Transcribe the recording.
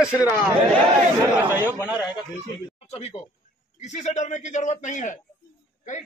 श्री राम। सहयोग बना रहेगा सभी को, किसी से डरने की जरूरत नहीं है। कई।